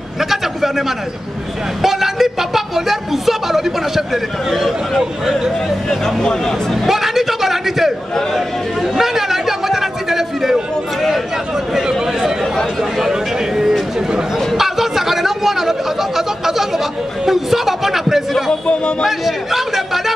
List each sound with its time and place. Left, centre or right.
0.2 s a sound: centre
1.8 s a woman's voice: centre
5.9 s speech: centre
6.9 s a sound: centre
8.4 s chatter: centre
11.7 s a sound: centre
17.3 s a man's voice: centre
18.5 s speech: left
19.0 s a man's voice: centre